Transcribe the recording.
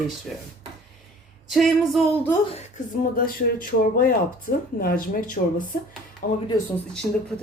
Değiştiriyorum. Çayımız oldu. Kızıma da şöyle çorba yaptım. Mercimek çorbası. Ama biliyorsunuz içinde patates.